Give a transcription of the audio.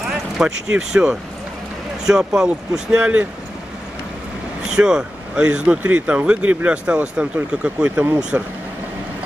Почти все. Всю опалубку сняли. Все, а изнутри там выгребли, осталось там только какой-то мусор.